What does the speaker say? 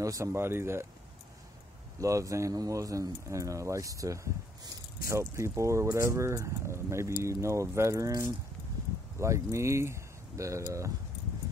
Know somebody that loves animals and likes to help people or whatever. Maybe you know a veteran like me that